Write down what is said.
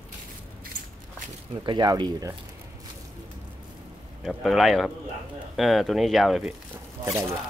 มันก็ยาวดีอยู่นะ เดี๋ยวไปไล่เอาครับ เออตัวนี้ยาวเลยพี่จะได้อยู่